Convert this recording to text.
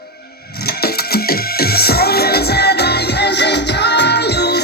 Сонце дає життя.